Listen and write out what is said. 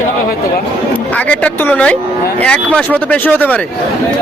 হবে হয়তো বা। আগেরটার তুলনায় এক মাস মতো বেশি হতে পারে।